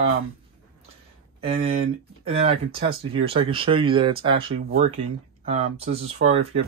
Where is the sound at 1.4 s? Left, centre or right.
Centre.